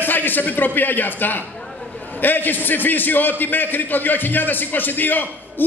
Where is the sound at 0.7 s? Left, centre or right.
Left.